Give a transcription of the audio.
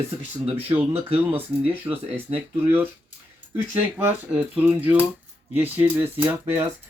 Sıkıştığında bir şey olduğunda kırılmasın diye şurası esnek duruyor. 3 renk var. Turuncu, yeşil ve siyah beyaz.